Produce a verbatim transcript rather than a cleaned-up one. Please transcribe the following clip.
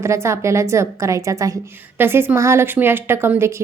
मंत्राचा आपल्याला जप करायचाच आहे. तसेच महालक्ष्मी अष्टकम देखील.